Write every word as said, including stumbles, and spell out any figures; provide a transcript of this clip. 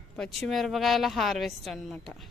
పచ్చిమిరపకాయల హార్వెస్ట్ అన్నమాట.